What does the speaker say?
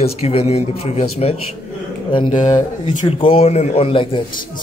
Has given you in the previous match, and it will go on and on like that.